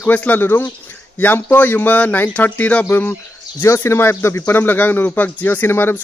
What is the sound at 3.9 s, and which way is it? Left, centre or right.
Speech, left.